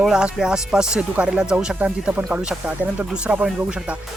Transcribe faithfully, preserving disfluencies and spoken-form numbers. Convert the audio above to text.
आपल्या आसपास सेतू कार्यालयात जाऊ शकता आणि तिथं पण काढू शकता. त्यानंतर दुसरा पॉईंट बघू शकता.